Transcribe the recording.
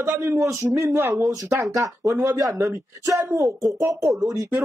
Nínú oṣù nínú àwọn oṣù táǹkà wọn ni wọ́n bí ànábì. So ẹnu òkò kókò lórí pé.